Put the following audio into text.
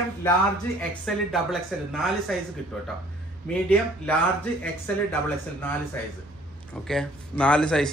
Large, XL, double XL നാല് size കിട്ടും കേട്ടോ. Medium, large, XL, double XL നാല് സൈസ്. ഓക്കെ, നാല് സൈസ്.